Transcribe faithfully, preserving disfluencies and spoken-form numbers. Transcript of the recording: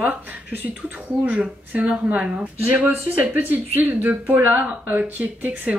Je suis toute rouge, c'est normal, hein. J'ai reçu cette petite huile de Polar euh, qui est excellente.